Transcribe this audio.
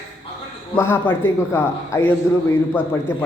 మహా పడితే ఇంకొక 500, 1000 రూపాయలు పడితే.